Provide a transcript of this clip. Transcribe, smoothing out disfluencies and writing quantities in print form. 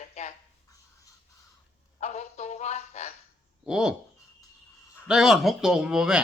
จ้ะ เอาหกตัวบ่จ้ะ โอ้ ได้ฮอดหกตัวผมบ่แม่